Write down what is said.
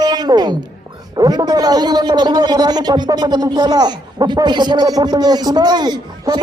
2500 అడుగుల దూరాన్ని 19 నిమిషాల 30 సెకండ్లు పూర్తి చేస్తున్నాయి.